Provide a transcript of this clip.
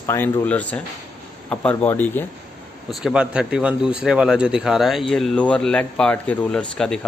Spine rulers हैं upper body के। उसके बाद 31 दूसरे वाला जो दिखा रहा है ये lower leg part के रूलर्स का दिखा।